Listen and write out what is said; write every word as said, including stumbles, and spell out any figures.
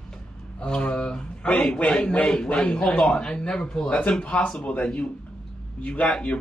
Uh, I don't- Wait, wait, I never- wait, wait, hold I, I, on. I never pull out. That's impossible that you, you got your.